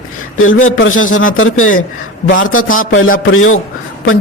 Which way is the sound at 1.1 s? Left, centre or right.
Left.